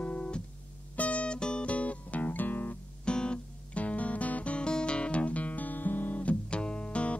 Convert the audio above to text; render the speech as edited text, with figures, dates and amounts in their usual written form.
(no speech)